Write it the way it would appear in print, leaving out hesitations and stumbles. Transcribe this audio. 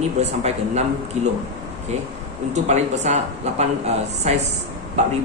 Boleh sampai ke 6 kilo. Okay. Untuk paling besar 8 size 4000.